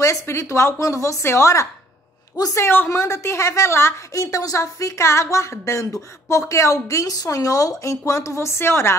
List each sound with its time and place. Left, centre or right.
0.0 s a woman's voice: left
2.3 s a woman's voice: left
2.6 s a woman's voice: left
2.9 s a woman's voice: left
4.1 s a woman's voice: left